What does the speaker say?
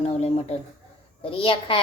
बनवलं मटण. तर या खाय.